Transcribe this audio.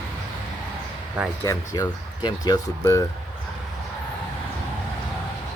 ได้แก้มเขียวแก้มเขียวสุดเบอร์